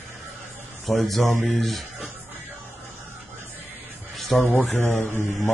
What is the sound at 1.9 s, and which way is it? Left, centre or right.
Music, right.